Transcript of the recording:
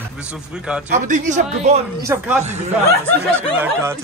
Bist du früh, Kathi? Aber Ding, ich hab gewonnen. Ich hab Kathi gesagt. Hast du nicht gesagt, Kathi?